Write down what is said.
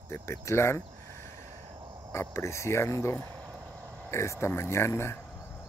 Tepetlán, apreciando esta mañana.